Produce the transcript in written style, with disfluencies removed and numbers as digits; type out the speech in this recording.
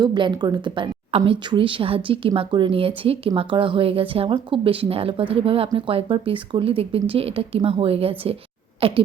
Blend করে নিতে পারেন। আমি ছুরির সাহায্যে কিমা করে নিয়েছি। কিমা করা হয়ে গেছে আমার, খুব বেশি না, এলোপাথারিভাবে আপনি কয়েকবার পিস করলেই দেখবেন যে এটা কিমা হয়ে গেছে। একটি